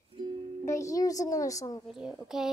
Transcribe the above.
But here's another song video, okay?